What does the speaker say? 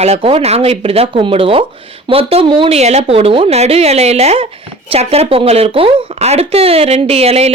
பழக்கம். நாங்கள் இப்படி தான் கும்பிடுவோம். மொத்தம் 3 இலை போடுவோம். நடு இலையில சக்கரை பொங்கல் இருக்கும். அடுத்த 2 இலையில.